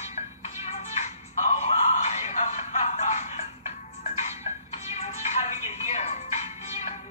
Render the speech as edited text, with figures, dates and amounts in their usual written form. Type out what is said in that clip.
Oh my. How did we get here?